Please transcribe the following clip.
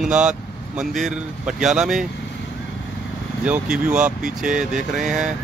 तुंगनाथ मंदिर पटियाला में, जो कि व्यू आप पीछे देख रहे हैं।